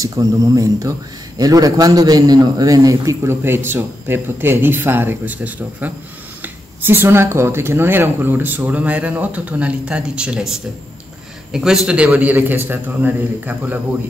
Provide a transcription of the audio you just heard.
Secondo momento, e allora quando venne il piccolo pezzo per poter rifare questa stoffa, si sono accorti che non era un colore solo, ma erano otto tonalità di celeste. E questo devo dire che è stato uno dei capolavori.